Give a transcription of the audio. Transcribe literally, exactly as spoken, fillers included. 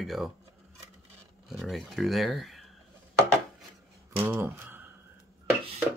We go. Put it right through there. Boom.